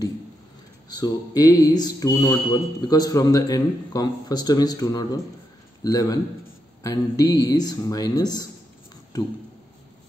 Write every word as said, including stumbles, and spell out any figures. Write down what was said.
D. So A is two oh one, because from the end first term is two oh one, eleven, and D is minus two.